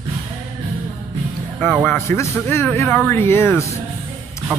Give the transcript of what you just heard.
Oh wow, see this, it already is a